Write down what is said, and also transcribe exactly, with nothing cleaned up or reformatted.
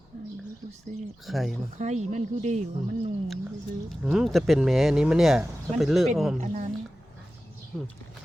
ไข่มัน ไข่มันคือเดียวมันนูนซื่อ อืมจะเป็นแม่อันนี้มันเนี่ยถ้าไปเลือกอ้อม อันนั้น อืม